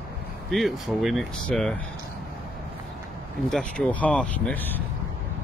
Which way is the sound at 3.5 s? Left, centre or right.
Centre.